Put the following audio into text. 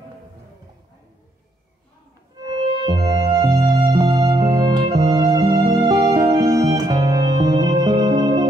(no speech)